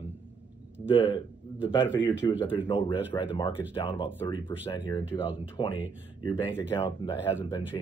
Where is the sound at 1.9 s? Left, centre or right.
Centre.